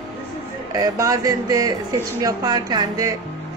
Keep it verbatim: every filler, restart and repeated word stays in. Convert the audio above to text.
Ee, bazen de seçim yaparken de.